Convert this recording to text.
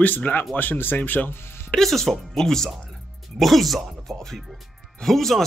We not watching the same show. This is for Muzan. Muzan of all people. Muzan.